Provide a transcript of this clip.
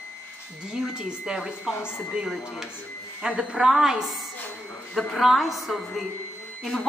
Duties, their responsibilities, and the price of the, in.